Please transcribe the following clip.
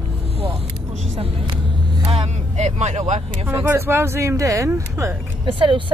What? What's she sent me? It might not work on your phone. Oh my god, it's well zoomed in. Look. It said it was.